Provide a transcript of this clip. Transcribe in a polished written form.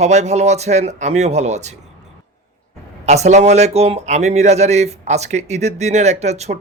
সবাই ভালো আছেন, আমিও ভালো আছি। আসসালামু আলাইকুম, আমি মিরাজ আরিফ। আজকে ঈদের দিনের একটা ছোট্ট